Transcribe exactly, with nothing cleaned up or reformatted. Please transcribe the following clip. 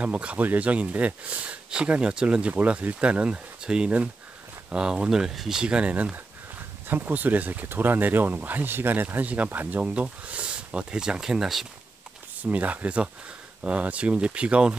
한번 가볼 예정인데 시간이 어쩔런지 몰라서 일단은 저희는 어, 오늘 이 시간에는 삼 코스로 해서 이렇게 돌아 내려오는 거 한 시간에서 한 시간 반 정도 어, 되지 않겠나 싶습니다. 그래서 어, 지금 이제 비가 온